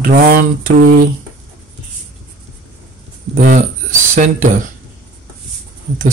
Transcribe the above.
Drawn through the center of the